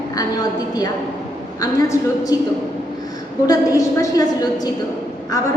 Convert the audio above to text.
আমি অদ্বিতীয়া। আমি আজ লজ্জিত, গোটা দেশবাসী আজ লজ্জিত। আবারও।